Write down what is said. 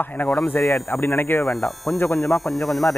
எனக்கு உடம்பு சரியாயிடுது அப்படி நினைக்கவே வேண்டாம். கொஞ்சம் கொஞ்சமாக கொஞ்சம் கொஞ்சமாக.